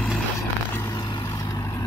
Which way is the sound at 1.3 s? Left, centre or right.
Left.